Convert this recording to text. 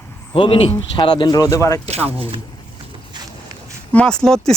হবি নি, সারাদিন রোদে বাড়াচ্ছে, কাম হবে না। মাছ লড়তে।